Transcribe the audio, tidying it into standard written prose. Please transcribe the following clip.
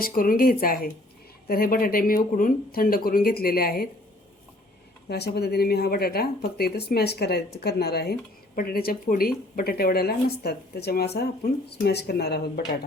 करून घ्यायचा आहे. तर हे बटाटे मी उकडून थंड करून घेतलेले आहेत. तर अशा पद्धतीने मी हा बटाटा फक्त इथं स्मॅश करणार आहे. बटाट्याच्या फोडी बटाट्या वड्याला नसतात, त्याच्यामुळे असा आपण स्मॅश करणार आहोत बटाटा.